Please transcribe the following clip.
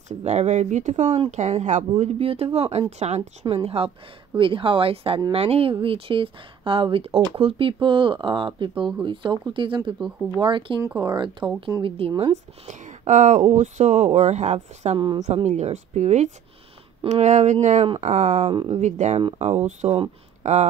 Very, very beautiful and can help with beautiful enchantment, help with, how I said, many witches, with occult people, people who is occultism, people who working or talking with demons, also, or have some familiar spirits with them also.